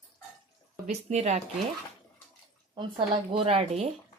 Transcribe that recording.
ಬಿಸಿನೀರು ಹಾಕಿ ಒಂದು ಸಲ ಗೂರಾಡಿ.